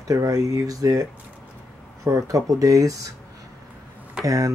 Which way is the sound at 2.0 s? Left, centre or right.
Right.